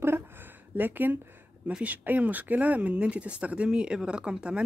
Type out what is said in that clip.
لكن مفيش اي مشكلة من ان انت تستخدمي إبرة رقم 8.